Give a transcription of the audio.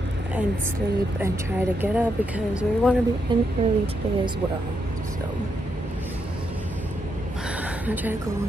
And sleep and try to get up because we want to be in early today as well. So I try to go.